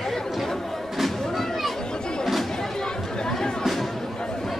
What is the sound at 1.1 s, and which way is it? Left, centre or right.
Music, centre.